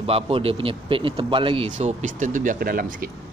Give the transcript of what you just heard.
Sebab apa, dia punya plate ni tebal lagi. So piston tu biar ke dalam sikit.